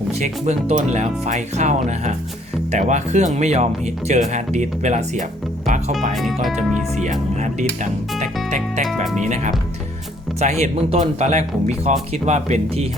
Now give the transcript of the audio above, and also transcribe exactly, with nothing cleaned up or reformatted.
ผมเช็คเบื้องต้นแล้วไฟเข้านะฮะ แต่ว่าเครื่องไม่ยอมเจอฮาร์ดดิสก์เวลาเสียบปลั๊กเข้าไปนี่ก็จะมีเสียงฮาร์ดดิสก์ดังแต๊กแต๊กแต๊กแบบนี้นะครับ สาเหตุเบื้องต้นตอนแรกผมวิเคราะห์คิดว่าเป็นที่